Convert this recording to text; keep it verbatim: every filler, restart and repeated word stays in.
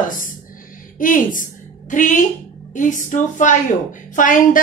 Is three is to five. Find the.